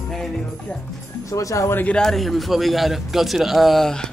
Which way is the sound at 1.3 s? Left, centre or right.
Left.